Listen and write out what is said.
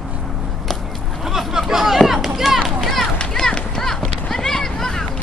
Come on, come on, come on. Go, go, go, go, go.